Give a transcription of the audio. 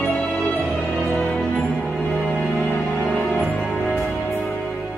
(no speech)